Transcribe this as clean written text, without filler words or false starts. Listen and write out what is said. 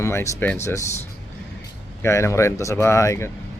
Mga expenses. Gaya ng renta sa bahay.